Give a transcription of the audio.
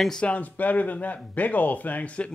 Sounds better than that big old thing sitting